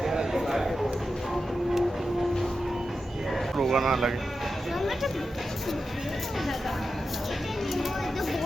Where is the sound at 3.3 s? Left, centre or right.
Centre.